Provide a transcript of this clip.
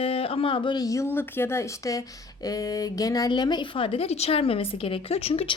Ama böyle yıllık ya da işte genelleme ifadeler içermemesi gerekiyor. Çünkü